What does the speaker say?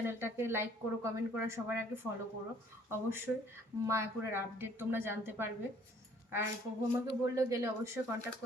চ্যানেলটাকে লাইক করো, কমেন্ট করো, সবার আগে ফলো করো। অবশ্যই মায়াপুরের আপডেট তোমরা জানতে পারবে। আর প্রভু আমাকে বললো গেলে অবশ্যই কন্ট্যাক্ট।